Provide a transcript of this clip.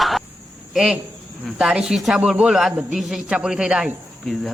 એ તારી શી ઈચ્છા બોલ બોલ, આજ બધી ઈચ્છા પૂરી થઈ જાય.